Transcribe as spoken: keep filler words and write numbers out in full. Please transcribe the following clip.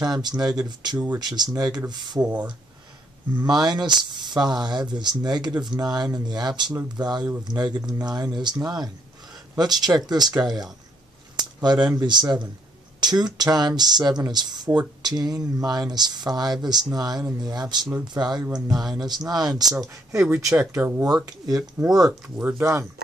Times negative two, which is negative four, minus five is negative nine, and the absolute value of negative nine is nine. Let's check this guy out. Let n be seven. two times seven is fourteen, minus five is nine, and the absolute value of nine is nine. So, hey, we checked our work. It worked. We're done.